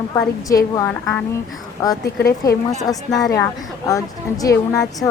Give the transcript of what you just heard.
पारंपरिक जेवण आणि तिकडे फेमस असणाऱ्या जेवणाचं.